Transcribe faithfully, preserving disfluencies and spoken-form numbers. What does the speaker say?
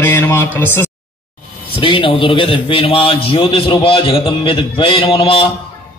नमः. कलश श्री नवदुर्गे दिव्ये नमः. ज्योतिस्वरूपा जगदंबे दिव्यै नमो नमः.